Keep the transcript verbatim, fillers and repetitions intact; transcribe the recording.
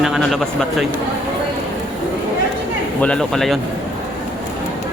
Ng ano, labas batsoy. Bulalo pala yon.